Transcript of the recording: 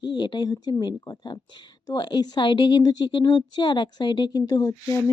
কি, এটাই হচ্ছে মেন কথা। তো এই সাইডে কিন্তু চিকেন হচ্ছে, আর এক সাইডে কিন্তু হচ্ছে আমি।